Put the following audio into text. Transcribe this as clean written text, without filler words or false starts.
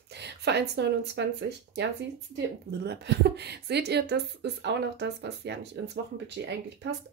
Für 1,29. Ja, seht ihr, das ist auch noch das, was ja nicht ins Wochenbudget eigentlich passt.